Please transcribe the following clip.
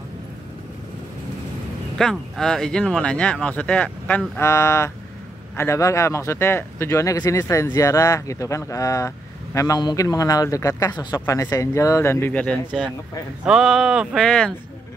Kang, izin mau nanya, maksudnya kan ada maksudnya tujuannya ke sini selain ziarah gitu kan, memang mungkin mengenal dekatkah sosok Vanessa Angel dan Bibi Ardiansyah? Oh, fans.